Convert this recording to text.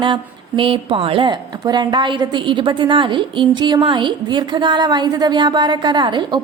നേപ്പാള്. അപ്പോൾ 2024 ഇന്ത്യയുമായി ദീർഘകാല വൈദ്യുത വ്യാപാര കരാറിൽ